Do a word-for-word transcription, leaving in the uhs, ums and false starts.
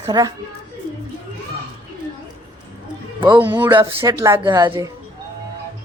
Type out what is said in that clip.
ખરા. બહુ mood upset લાગે આજે.